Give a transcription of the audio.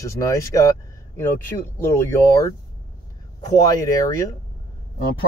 Is nice. Got, you know, cute little yard, quiet area.